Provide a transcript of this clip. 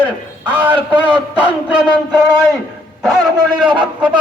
আর কোন তন্ত্র মন্ত্র নয়, ধর্ম নিরপেক্ষতা।